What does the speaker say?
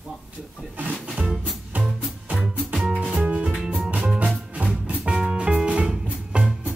1, 2, 3.